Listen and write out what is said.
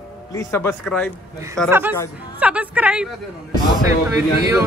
Please subscribe. Subscribe. Sit with you.